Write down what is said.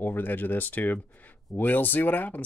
over the edge of this tube. We'll see what happens.